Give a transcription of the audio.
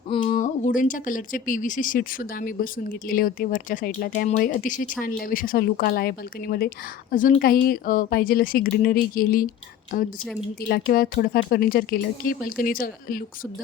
वुडनच्या कलरचे PVC शीटसुद्धा आम्ही बसवून घेतलेले होते वरच्या साईडला. त्यामुळे अतिशय छान लॅविश असा लुक आला आहे बाल्कनीमध्ये. अजून काही पाहिजे अशी ग्रीनरी केली दुसऱ्या भिंतीला किंवा थोडंफार फर्निचर केलं की बाल्कनीचा लुकसुद्धा.